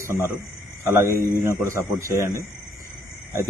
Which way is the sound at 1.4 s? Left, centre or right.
Right.